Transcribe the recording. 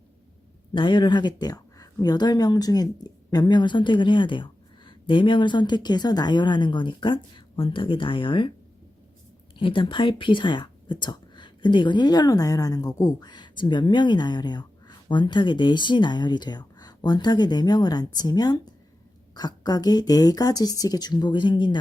나열을 하겠대요. 그럼 8명 중에 몇 명을 선택을 해야 돼요? 4명을 선택해서 나열하는 거니까 원탁의 나열. 일단 8P4야. 그쵸? 근데 이건 일렬로 나열하는 거고 지금 몇 명이 나열해요? 원탁에 넷이 나열이 돼요. 원탁에 4명을 앉히면 각각의 4가지씩의 중복이 생긴다.